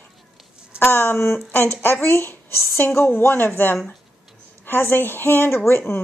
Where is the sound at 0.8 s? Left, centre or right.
Left.